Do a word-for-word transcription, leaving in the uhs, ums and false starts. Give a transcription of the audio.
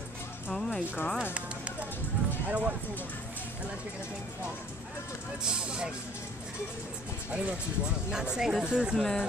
Oh my god. I don't want singles unless you're gonna take the call. Okay. I don't know if you want to. Not singles. This is Miss.